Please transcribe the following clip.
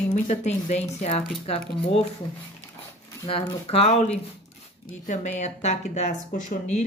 Tem muita tendência a ficar com mofo no caule e também ataque das cochonilhas.